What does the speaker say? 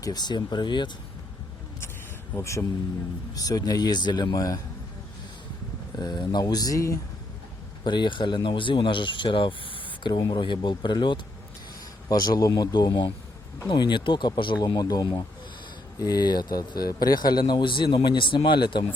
Всем привет. В общем, сегодня ездили мы на УЗИ. Приехали на УЗИ. У нас же вчера в Кривом Роге был прилет по жилому дому. Ну и не только по жилому дому. И приехали на УЗИ, но мы не снимали там.